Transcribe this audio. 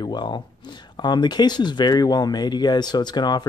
Well. The case is very well made, you guys, so it's going to offer